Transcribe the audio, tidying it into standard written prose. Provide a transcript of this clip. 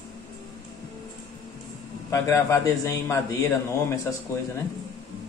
Pra gravar desenho em madeira, nome, essas coisas, né?